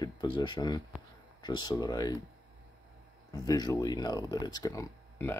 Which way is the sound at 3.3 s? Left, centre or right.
Centre.